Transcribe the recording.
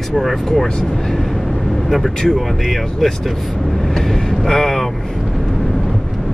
Were, of course, number 2 on the list of